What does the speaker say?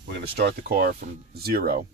We're going to start the car from zero.